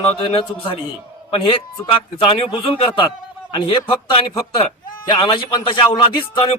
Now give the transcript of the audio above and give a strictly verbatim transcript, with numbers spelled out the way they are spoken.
अनावधानाने चूक झाली ही. पण हे चुका जाणीव बुजून करतात आणि हे फक्त आणि फक्त हे अनाजी पंताच्या अवलादीच जाणीव.